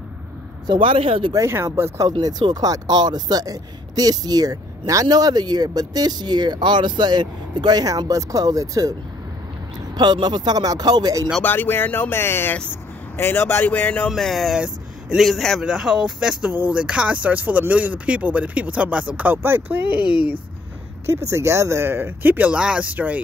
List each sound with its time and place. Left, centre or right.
0.7 s speech: right
1.5 s speech: right
2.5 s speech: right
9.9 s speech: right
11.4 s speech: left
14.0 s speech: centre
14.6 s a sound: centre
15.2 s speech: centre
15.6 s speech: centre; by 19.8 s right
21.0 s speech: right; by 23.2 s centre